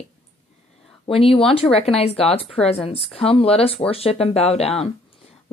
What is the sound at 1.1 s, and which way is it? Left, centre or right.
A woman's voice, left.